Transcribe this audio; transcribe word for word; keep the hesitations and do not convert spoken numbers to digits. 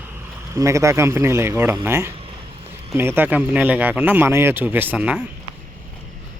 మిగతా కంపెనీలు కూడా ఉన్నాయి. మిగతా కంపెనీలే కాకుండా మనయే చూపిస్తున్నా.